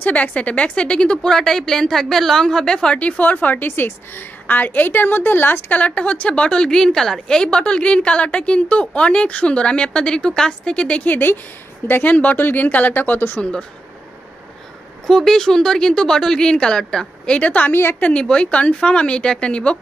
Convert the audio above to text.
Back সাইডটা কিন্তু পুরাটাই প্লেন থাকবে, লং হবে 44-46। আর এইটার মধ্যে লাস্ট কালারটা হচ্ছে bottle green colour. এই বটল গ্রিন কালারটা কিন্তু অনেক সুন্দর, আমি আপনাদের একটু কাছ থেকে দেখিয়ে দিই। দেখেন বটল গ্রিন কালারটা কত সুন্দর, খুবই সুন্দর কিন্তু বটল গ্রিন কালারটা। এইটা তো আমি একটা নিবই, কনফার্ম আমি এটা একটা নিব।